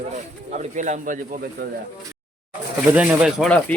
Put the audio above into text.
આપણે પેલા અંબાજી પોગે તો બધાને ભાઈ સોડા પી.